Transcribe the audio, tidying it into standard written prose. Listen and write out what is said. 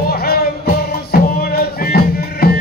محمد رسول.